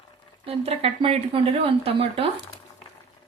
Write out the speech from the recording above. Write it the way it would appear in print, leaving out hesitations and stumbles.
ನಂತರ ಕಟ್ ಮಾಡಿ ಇಟ್ಕೊಂಡಿರೋ ಒಂದು ಟೊಮೊಟೊ.